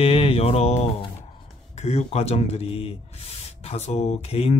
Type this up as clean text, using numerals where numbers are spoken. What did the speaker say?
여러 교육 과정들이 다소 개인.